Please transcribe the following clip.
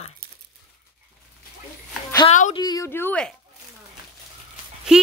How do you do it? He